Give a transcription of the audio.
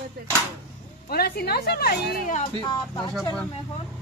Ahora, si no, solo ahí a Pache a lo mejor.